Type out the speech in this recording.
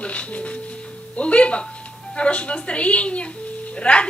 Улыбок, хорошего настроения, радости.